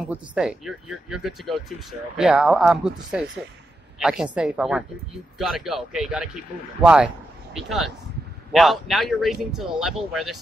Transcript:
Good to stay. You're good to go too, sir. Okay. Yeah, I'm good to stay, sir. I can stay if I want. You gotta go. Okay. You gotta keep moving. Why? Because now you're raising to the level where this.